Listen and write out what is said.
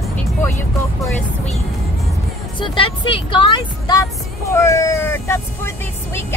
Before you go for a swim. So that's it, guys. That's for this week.